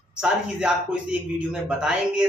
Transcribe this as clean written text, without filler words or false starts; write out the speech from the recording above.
सारी चीजें आपको इस एक वीडियो में बताएंगे।